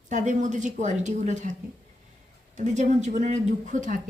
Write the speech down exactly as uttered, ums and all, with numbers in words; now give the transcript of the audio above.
তাদের মধ্যে যে কোয়ালিটিগুলো থাকে, তাদের যেমন জীবনে অনেক দুঃখ থাকে।